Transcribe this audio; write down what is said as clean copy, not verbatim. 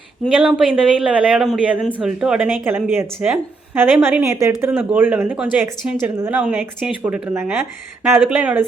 இங்கெல்லாம் போய் இந்த வெயிலில் விளையாட முடியாதுன்னு சொல்லிட்டு உடனே கிளம்பியாச்சு. அதே மாதிரி நேற்று எடுத்திருந்த கோல்டில் வந்து கொஞ்சம் எக்ஸ்சேஞ்ச் இருந்ததுன்னா அவங்க எக்ஸ்சேஞ்ச் போட்டுட்டு இருந்தாங்க. நான் அதுக்குள்ளே என்னோடய